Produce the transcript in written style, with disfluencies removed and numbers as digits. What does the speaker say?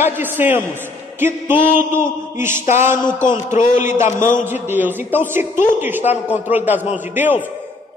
Já dissemos que tudo está no controle da mão de Deus. Então, se tudo está no controle das mãos de Deus,